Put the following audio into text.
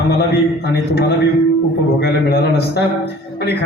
आम्हाला बी आणि तुम्हाला बी उपभोगायला मिळाला नसता. आणि.